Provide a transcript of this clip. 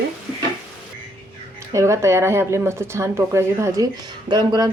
हे बघा, तयार आहे आपली मस्त छान पोकळ्याची भाजी. गरम गरम.